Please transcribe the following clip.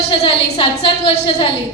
वर्ष झाली, 7-7 वर्ष झाली.